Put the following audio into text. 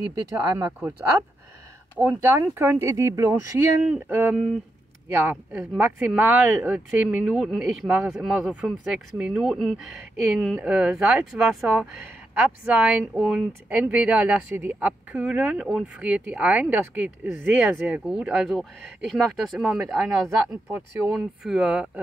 Die bitte einmal kurz ab. Und dann könnt ihr die blanchieren, ja, maximal 10 Minuten. Ich mache es immer so 5, 6 Minuten in Salzwasser abseihen und entweder lasst ihr die abkühlen und friert die ein. Das geht sehr, sehr gut. Also ich mache das immer mit einer satten Portion für